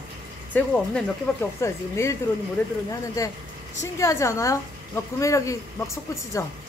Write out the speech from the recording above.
재고가 없네. 몇 개밖에 없어요. 지금 내일 들어오니 모레 들어오니 하는데 신기하지 않아요? 막 구매력이 막 솟구치죠?